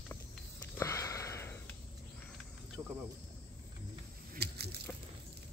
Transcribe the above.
Talk about.